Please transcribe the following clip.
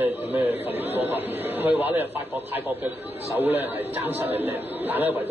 咩訓練方法？佢話咧，發覺泰國嘅拳手咧係爭實係叻，但係咧唯獨。